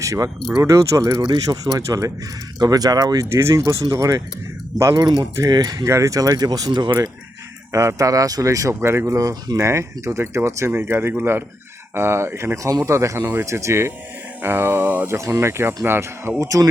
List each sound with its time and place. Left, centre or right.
0.0 s speech: right
3.3 s speech: right
4.9 s speech: right
5.4 s speech: right
5.9 s speech: right
7.7 s speech: right
8.7 s speech: right
9.0 s speech: right
12.6 s speech: right
14.4 s speech: right
15.0 s speech: right
16.4 s speech: right